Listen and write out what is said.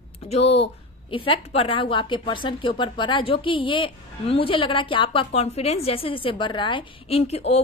जो इफेक्ट पड़ रहा है वो आपके पर्सन के ऊपर पड़ रहा है, जो कि ये मुझे लग रहा है कि आपका कॉन्फिडेंस जैसे जैसे बढ़ रहा है, इनकी।